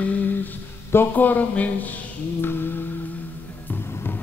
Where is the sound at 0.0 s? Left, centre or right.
Left.